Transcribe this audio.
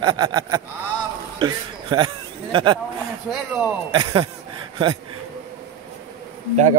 En el suelo.